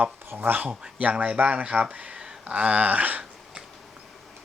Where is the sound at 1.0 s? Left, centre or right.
Right.